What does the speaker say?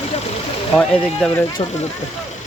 এদিক দিয়ে ছোট ছোট।